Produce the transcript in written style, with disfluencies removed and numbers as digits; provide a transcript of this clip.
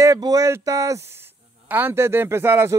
Tres vueltas antes de empezar a subir.